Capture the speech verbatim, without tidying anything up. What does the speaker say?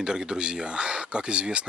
Дорогие друзья, как известно,